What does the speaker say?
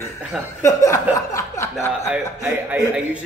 No, I usually.